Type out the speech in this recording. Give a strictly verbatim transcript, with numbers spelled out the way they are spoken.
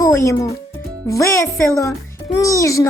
По-своєму, весело, ніжно.